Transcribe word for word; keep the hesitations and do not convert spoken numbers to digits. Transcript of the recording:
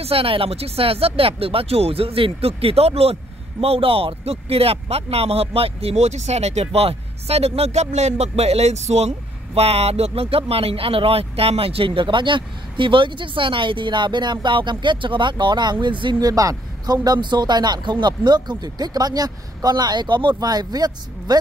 Chiếc xe này là một chiếc xe rất đẹp, được bác chủ giữ gìn cực kỳ tốt luôn. Màu đỏ cực kỳ đẹp, bác nào mà hợp mệnh thì mua chiếc xe này tuyệt vời. Xe được nâng cấp lên bậc bệ lên xuống và được nâng cấp màn hình Android, cam hành trình được các bác nhé. Thì với cái chiếc xe này thì là bên em bao cam kết cho các bác đó là nguyên zin nguyên bản, không đâm xô tai nạn, không ngập nước, không thủy kích các bác nhé. Còn lại có một vài vết vết.